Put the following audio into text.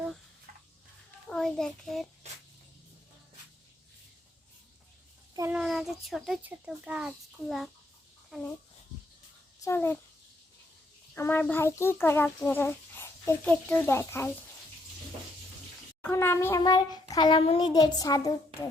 ওই দেখেন কেন ওনাদের ছোট ছোট গাছগুলা এখানে। চলেন, আমার ভাই কি করে আপনাদেরকে একটু দেখাই। এখন আমি আমার খালামুনিদের ছাদ উঠতে।